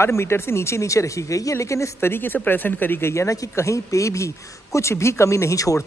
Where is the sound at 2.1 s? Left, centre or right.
Left.